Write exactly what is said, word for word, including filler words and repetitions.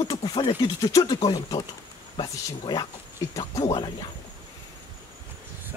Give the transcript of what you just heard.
Kufanya kitu chochote kwa huyo mtoto, basi shingo yako itakuwa la yangu.